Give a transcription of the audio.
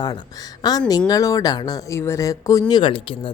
ആ നിങ്ങളോടാണ് ഇവർ കുഞ്ഞു കളിക്കുന്നത്.